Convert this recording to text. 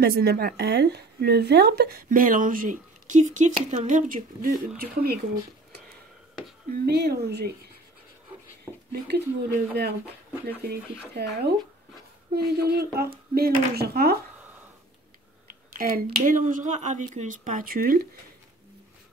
مازلنا مع elle. Le verbe mélanger. كيف كيف, c'est un verbe du premier groupe. Mélanger. نكتبوا le verbe l'infinitif تاعو ونزيدو له a. Mélangera. Elle mélangera avec une spatule.